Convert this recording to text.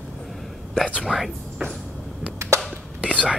That's why I decided.